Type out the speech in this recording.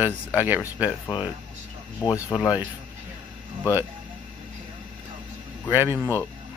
I get respect for Boys for Life, but grab him up.